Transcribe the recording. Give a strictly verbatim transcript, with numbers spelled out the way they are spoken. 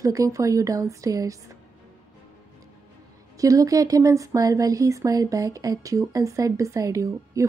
Looking for you downstairs. You look at him and smile while he smiled back at you and sat beside you. You